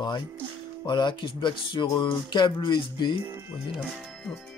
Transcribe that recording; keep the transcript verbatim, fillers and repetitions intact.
Voilà, case black sur euh, câble U S B, vous voyez là. Hop.